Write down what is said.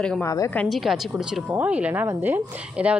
மாவை கஞ்சி காய்ச்சி குடிச்சிருப்போம். இல்லைனா வந்து ஏதாவது.